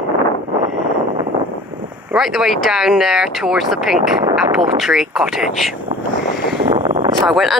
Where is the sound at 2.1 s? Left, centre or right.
Centre.